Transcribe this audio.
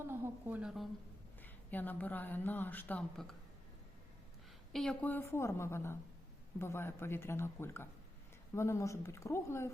Кольору я набираю на штампик. І якої форми вона буває, повітряна кулька? Вони можуть бути круглої.